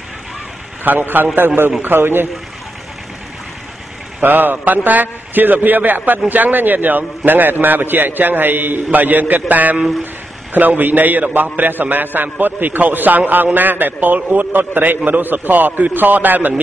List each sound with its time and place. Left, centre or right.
0.8 s a man's voice: right
4.2 s a man's voice: right